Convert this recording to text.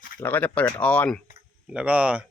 เราก็จะเปิด on แล้วก็